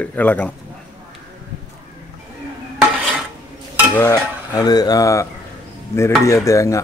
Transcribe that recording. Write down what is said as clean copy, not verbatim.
ഇളക്കണം. അപ്പോൾ അത് ആ ഞെരടിയ തേങ്ങ.